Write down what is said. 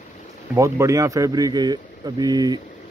बहुत बढ़िया फैब्रिक है ये। अभी।